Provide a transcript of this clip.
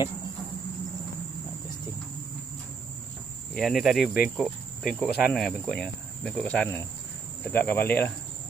Testing. Yang ni tadi bengkok ke sana, bengkoknya. Bengkok ke sana. Tegakkan balik lah.